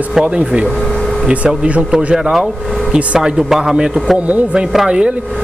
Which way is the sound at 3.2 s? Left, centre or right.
Centre.